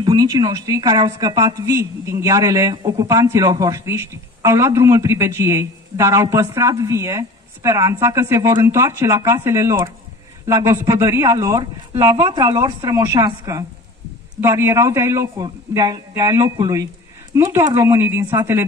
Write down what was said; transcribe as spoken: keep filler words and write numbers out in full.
Bunicii noștri care au scăpat vii din ghearele ocupanților hortiști au luat drumul pribegiei, dar au păstrat vie speranța că se vor întoarce la casele lor, la gospodăria lor, la vatra lor strămoșească. Doar erau de-ai locul, de-ai, de-ai locului. Nu doar românii din satele.